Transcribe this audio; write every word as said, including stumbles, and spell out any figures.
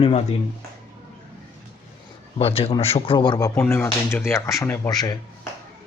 পূর্ণিমা দিন বা যে কোনো শুক্রবার বা পূর্ণিমা দিন যদি এক আসনে বসে।